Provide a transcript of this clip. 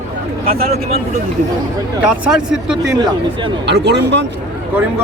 কাছাৰৰ কিমান ভোটত জিকিব? কাছাৰ চিটটো 3 লাখ। আৰু কৰিমগঞ্জ? কৰিমগঞ্জ।